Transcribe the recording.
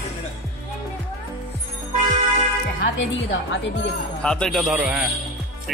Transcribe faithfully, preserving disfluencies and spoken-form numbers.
হাতে দিকে দাও, হাতে দিকে দাও, হাতে এটা ধরো। হ্যাঁ।